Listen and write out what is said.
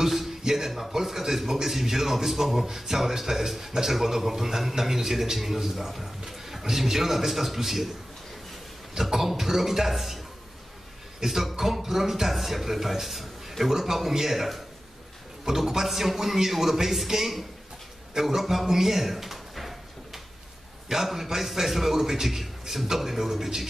Plus 1 ma Polska, to jest w ogóle jesteśmy zieloną wyspą, bo cała reszta jest na czerwono, bo na -1 czy -2, prawda? A jesteśmy zielona wyspa z +1. To kompromitacja. Jest to kompromitacja, proszę Państwa. Europa umiera. Pod okupacją Unii Europejskiej Europa umiera. Ja, proszę Państwa, jestem Europejczykiem. Jestem dobrym Europejczykiem.